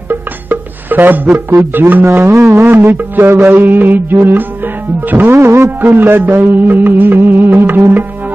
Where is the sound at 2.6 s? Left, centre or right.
Right.